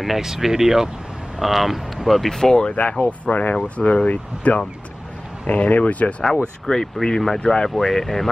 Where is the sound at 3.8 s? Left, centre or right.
Left.